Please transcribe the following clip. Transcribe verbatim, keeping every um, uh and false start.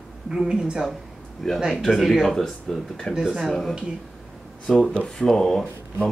Grooming himself. Like this Yeah, trying to lick area. off the the, the chemical The smell. smell. Okay. So the floor.